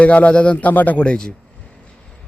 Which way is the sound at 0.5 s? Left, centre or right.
Left.